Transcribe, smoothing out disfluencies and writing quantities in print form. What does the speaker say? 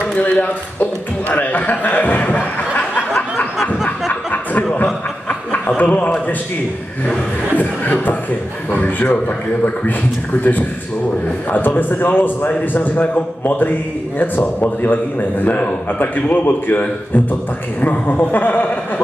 Měli dát v O2 Areně. Ty vole. A to bylo ale těžký. Taky. To víš, že jo, taky je takový jako těžký slovo, že? A to by se dělalo zle, když jsem říkal jako modrý něco, modrý legíny. Ne, a taky volobotky, ne? Jo, to taky. No.